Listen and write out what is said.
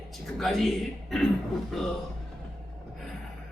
지금까지.